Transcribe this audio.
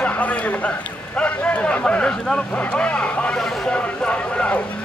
حبيبي. هذا مجرد.